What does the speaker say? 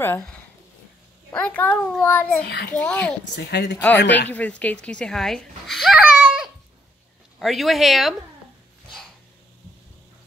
I got water skates. Say hi to the camera. Oh, thank you for the skates. Can you say hi? Hi. Are you a ham?